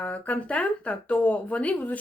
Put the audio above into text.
контента, то вони будуть.